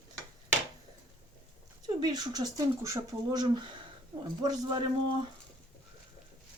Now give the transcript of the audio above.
Цю більшу частинку ще положимо, ну, борщ зваримо.